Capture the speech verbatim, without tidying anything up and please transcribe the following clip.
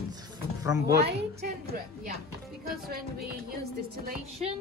From both. White and red. Yeah, because when we use distillation.